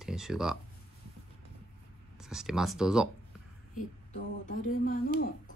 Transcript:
店主が指してます。どうぞ。だるまの。